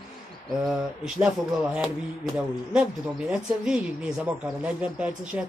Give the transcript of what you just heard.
És lefoglal a Harvey videói. Nem tudom, én egyszerűen végignézem akár a 40 perceset,